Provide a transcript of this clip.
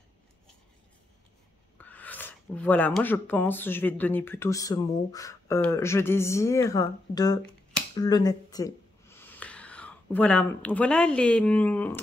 Voilà, moi je pense, je vais te donner plutôt ce mot. Je désire de l'honnêteté. Voilà, voilà les